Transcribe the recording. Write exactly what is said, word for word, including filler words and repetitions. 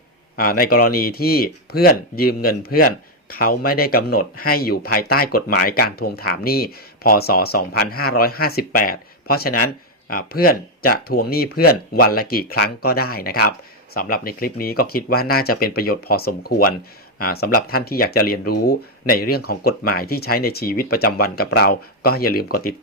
ในกรณีที่เพื่อนยืมเงินเพื่อนเขาไม่ได้กำหนดให้อยู่ภายใต้กฎหมายการทวงถามหนี้พศสองพันห้าร้อยห้าสิบแปด เพราะฉะนั้นเพื่อนจะทวงหนี้เพื่อนวันละกี่ครั้งก็ได้นะครับสำหรับในคลิปนี้ก็คิดว่าน่าจะเป็นประโยชน์พอสมควรสำหรับท่านที่อยากจะเรียนรู้ในเรื่องของกฎหมายที่ใช้ในชีวิตประจำวันกับเราก็อย่าลืมกดติด